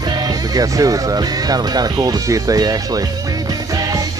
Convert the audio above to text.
with the Guess Who. So that's kind of cool to see if they actually